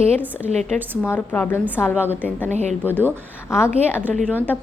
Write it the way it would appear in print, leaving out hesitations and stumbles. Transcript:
Hairs related ಸುಮಾರು problem solve ಆಗುತ್ತೆ ಅಂತಲೇ ಹೇಳ್ಬೋದು. ಹಾಗೆ ಅದರಲ್ಲಿರುವಂಥ.